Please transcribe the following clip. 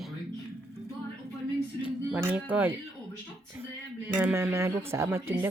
วันนี้ก็ มามามาลูกสาวมากินด้วย